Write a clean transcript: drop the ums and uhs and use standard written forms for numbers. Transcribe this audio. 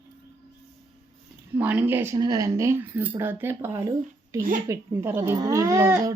Morning లేచాను కదండి, ఇప్పుడైతే పాలు టీ పెట్టిన తర్వాత ఈ బ్లౌజ్.